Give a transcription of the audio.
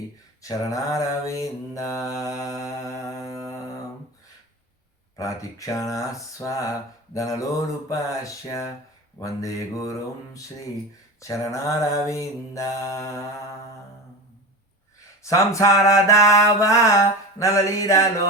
Charanaravinda. ప్రాతిక్షణాస్వా ధనలోలుపాస్య Vande గురుం Shri Charanaravinda. సంసారదావా నలలీలలో.